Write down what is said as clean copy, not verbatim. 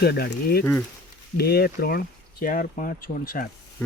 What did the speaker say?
ડાળી 1, 2, 3, 4, 5, 6, 7.